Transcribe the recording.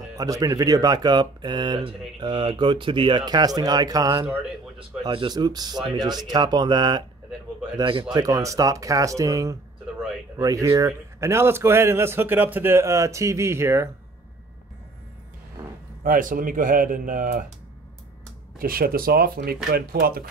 I'll just bring the video back up and go to the casting icon. Let me just tap on that. And then I can click on stop casting right here. And now let's go ahead and let's hook it up to the TV here. All right, so let me go ahead and just shut this off. Let me go ahead and pull out the